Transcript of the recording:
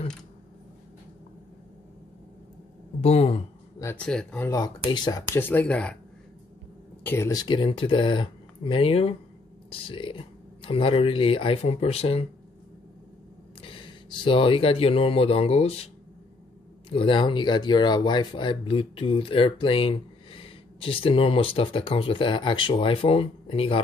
Boom, that's it, unlock ASAP, just like that. Okay, let's get into the menu. Let's see, I'm not a really iPhone person. So you got your normal dongles. Go down, you got your Wi-Fi, Bluetooth, airplane, just the normal stuff that comes with an actual iPhone. And you got